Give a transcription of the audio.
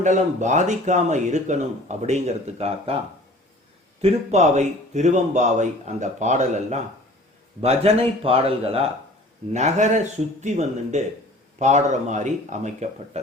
மண்டலம் பாதிக்காம இருக்கணும் அப்படிங்கிறதுக்காகத்தான் திருப்பாவை திருவெம்பாவை அந்த பாடலெல்லாம் பஜனை பாடல்களா நகர சுத்தி வந்துட்டு பாடுற மாதிரி அமைக்கப்பட்டது.